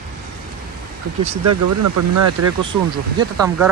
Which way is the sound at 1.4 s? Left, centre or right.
Right.